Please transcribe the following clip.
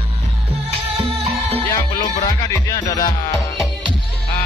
Yang belum berangkat di sini ada.